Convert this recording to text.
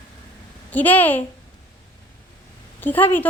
কিরে, কি খাবি?